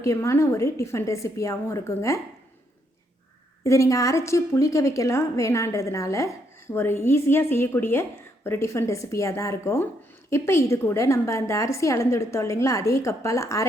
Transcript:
முக்கியமான ஒரு டிஃபன் ரெசிபியாகவும் இருக்குங்க. இதை நீங்கள் அரைச்சி புளிக்க வைக்கலாம் வேணான்றதுனால ஒரு ஈஸியாக செய்யக்கூடிய ஒரு டிஃபன் ரெசிபியாக தான் இருக்கும். இப்போ இது கூட நம்ம அந்த அரிசி அளந்தெடுத்தோம் இல்லைங்களா, அதே கப்பால் அரை